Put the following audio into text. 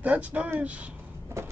That's nice.